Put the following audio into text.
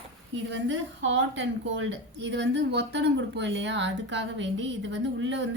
இது வந்து hot and gold. இது வந்து ஒத்தடம் கொடுப்போம் இல்லையா, அதுக்காக வேண்டி. இது வந்து உள்ளே வந்து.